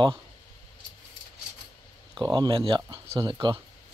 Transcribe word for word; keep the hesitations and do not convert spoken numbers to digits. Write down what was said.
Có mẹ dạ, sao lại có.